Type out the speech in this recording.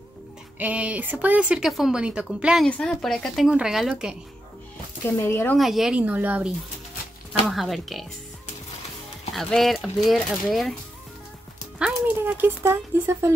Se puede decir que fue un bonito cumpleaños. Ah, por acá tengo un regalo que me dieron ayer y no lo abrí. Vamos a ver qué es. A ver, a ver, a ver. Ay, miren, aquí está. Dice feliz.